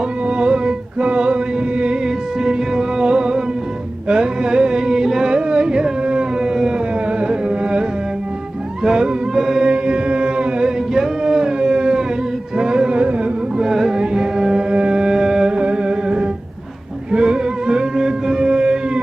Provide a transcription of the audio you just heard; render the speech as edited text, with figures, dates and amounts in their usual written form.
Hakka isyan eyleyen, tevbeye gel tevbeye. Küfür.